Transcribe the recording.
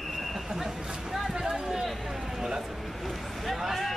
Golazo.